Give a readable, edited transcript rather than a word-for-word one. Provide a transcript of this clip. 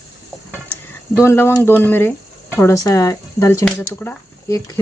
2 लवंग, 2 मिरे, थोडासा दालचिनीचा तुकडा, एक.